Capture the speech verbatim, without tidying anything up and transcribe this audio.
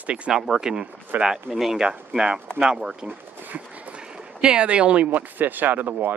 Not working for that Meninga. No, not working. Yeah, they only want fish out of the water.